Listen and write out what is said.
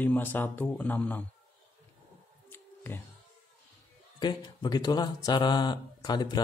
5166. Oke, begitulah cara kalibrasi.